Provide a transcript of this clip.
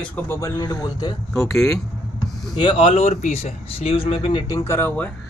इसको bubble net बोलते हैं। ओके। ये all over piece है, स्लीव्स में भी निटिंग करा हुआ है।